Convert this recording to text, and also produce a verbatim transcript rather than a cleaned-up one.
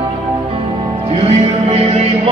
Do you really